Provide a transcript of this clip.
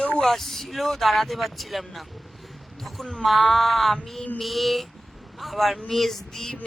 আসছিল, দাঁড়াতে পারছিলাম না। তখন মা, আমি, মেয়ে, আবার মেজদি।